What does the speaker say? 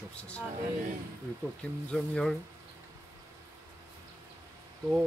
주옵소서. 그리고 또 김정열, 또